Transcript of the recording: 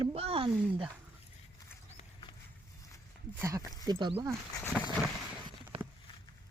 बंद. झाकते बाबा.